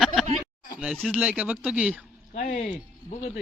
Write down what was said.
नाही शिजलाय का बघतो की. काय बघत.